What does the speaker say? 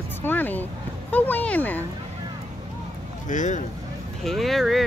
20. Who winning? Yeah. Perry.